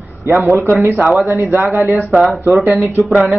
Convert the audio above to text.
या मोलकरणीस आवाजाने जाग आली असता चोरट्यांनी चूप राहण्यास.